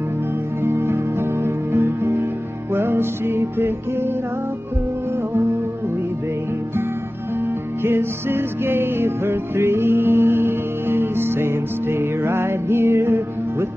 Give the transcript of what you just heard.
Well, she picked up her only babe, kisses gave her three, saying stay right here with